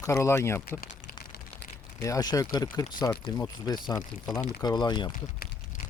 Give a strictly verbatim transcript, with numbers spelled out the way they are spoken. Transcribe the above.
Karolan yaptım. E, aşağı yukarı kırk santim, otuz beş santim falan bir karolan yaptım.